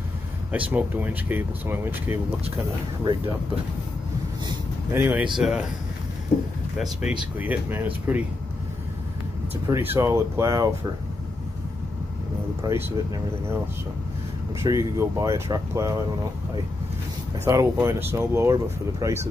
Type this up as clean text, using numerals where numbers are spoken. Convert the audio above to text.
I smoked a winch cable, so my winch cable looks kind of rigged up. But anyways, that's basically it, man. It's a pretty solid plow for, you know, the price of it and everything else. So I'm sure you could go buy a truck plow. I don't know. I thought about buying a snowblower, but for the price of